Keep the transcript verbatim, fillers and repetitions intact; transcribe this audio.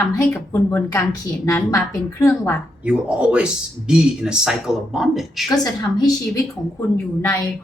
ำให้กับคุณบนกางเขนนั้นมาเป็นเครื่องวัด You will always be in a cycle of bondage. ก็จะทำให้ชีวิตของคุณอยู่ใน